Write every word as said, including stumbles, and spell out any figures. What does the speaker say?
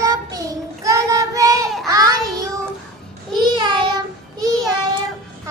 Pink color, where are you? Here I am, here I am.